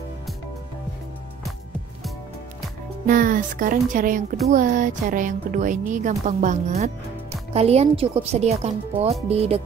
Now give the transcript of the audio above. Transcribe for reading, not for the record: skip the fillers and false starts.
Nah, sekarang cara yang kedua. Cara yang kedua ini gampang banget. Kalian cukup sediakan pot di